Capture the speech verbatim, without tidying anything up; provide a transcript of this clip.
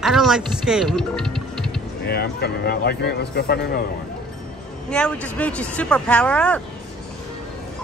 I don't like this game. Yeah, I'm kind of not liking it. Let's go find another one. Yeah, we just moved to Super Power Up.